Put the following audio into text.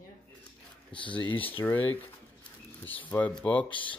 This is an Easter egg. It's $5.